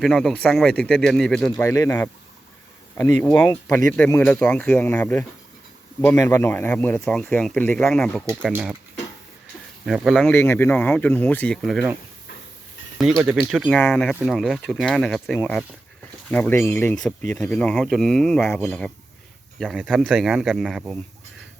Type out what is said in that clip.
พี่น้องต้องสั่งไว้ตั้งแต่เดือนนี้เป็นต้นไปเลยนะครับ อันนี้อูเฮาผลิตได้มือละสองเครื่องนะครับเด้อ บ่แม่นว่าหน่อยนะครับมือละสองเครื่องเป็นเหล็กล้างน้ำประกบกันนะครับ นะครับกำลังเลงให้พี่น้องเฮาจนหูสีกพุ่นนะพี่น้อง นี้ก็จะเป็นชุดงานะครับพี่น้องเด้อชุดงานะครับใส่หัวอัด นะครับเร่ง speed ให้พี่น้องเฮาจนว่าพุ่นนะครับ อยากให้ท่านใส่งานกันนะครับผม